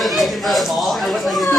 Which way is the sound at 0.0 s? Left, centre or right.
Centre.